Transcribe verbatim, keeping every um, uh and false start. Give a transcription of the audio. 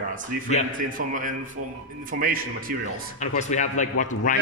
Different Yeah. inform- inform- information materials. And of course we have like what the rank.